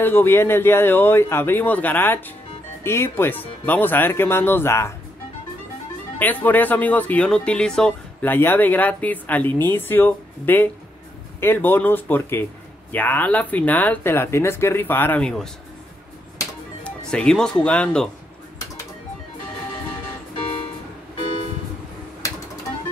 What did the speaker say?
Algo bien el día de hoy. Abrimos garage y pues vamos a ver qué más nos da. Es por eso, amigos, que yo no utilizo la llave gratis al inicio de el bonus, porque ya a la final te la tienes que rifar, amigos. Seguimos jugando.